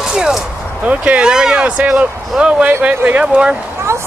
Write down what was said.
You. Okay, there we go. Say hello. Oh, wait, wait, we got more.